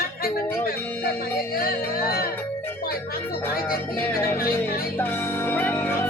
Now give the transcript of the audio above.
ให้มันมีแบบเคลื่อนไหวเยอะๆปล่อยความสุขให้เต็มที่ไม่ต้องอายใคร ตา